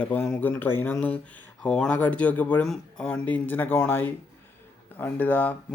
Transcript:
അപ്പോൾ നമുക്കൊന്ന് ട്രെയിനൊന്ന് ഹോണൊക്കെ അടിച്ച് നോക്കിയപ്പോഴും വണ്ടി എഞ്ചിനൊക്കെ ഓണായി. വണ്ടി ഇതാ.